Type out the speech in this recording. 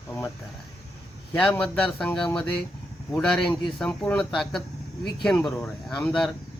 मतदार आहे. ह्या मतदारसंघामध्ये पुढाऱ्यांची संपूर्ण ताकद विखेंबरोबर आहे. आमदार.